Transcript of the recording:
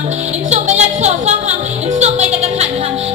Nchumhmei lat sa sa khang, nchumhmei ta kakhan khang,